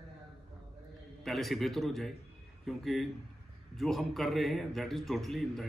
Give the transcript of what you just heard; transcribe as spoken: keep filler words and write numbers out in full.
पहले से बेहतर हो जाए, क्योंकि जो हम कर रहे हैं, that is totally in the।